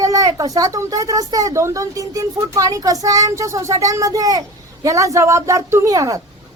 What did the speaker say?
आहे, कसा तुमतायत रस्ते, 2-2, 3-3 फूट पाणी कसं आहे आमच्या सोसायट्यांमध्ये, याला जबाबदार तुम्ही आहात.